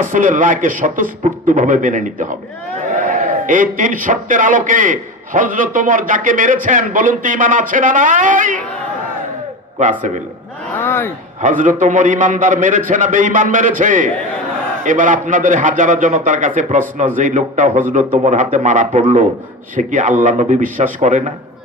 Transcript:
রাসূলের রায়কে স্বতঃস্ফূর্তভাবে মেনে নিতে হবে। এই তিন শর্তের আলোকে হযরত ওমর যাকে মেরেছেন, বলুন তো ঈমান আছে না নাই? আছে বলে। হযরত ওমর ঈমানদার মেরেছে না বেঈমান মেরেছে? এবার আপনাদের হাজারো জনতার কাছে প্রশ্ন, যেই লোকটা হযরত ওমর হাতে মারা পড়লো, সে কি আল্লাহ নবী বিশ্বাস করে না?